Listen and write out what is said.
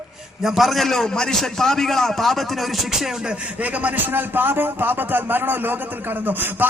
ഞാൻ പറഞ്ഞല്ലോ, മനുഷ്യൻ പാപികളാ. പാപത്തിന് ഒരു ശിക്ഷയുണ്ട്. ഏക മനുഷ്യനാൽ പാപവും പാപത്താൽ മരണവും ലോകത്തിൽ കടന്നു.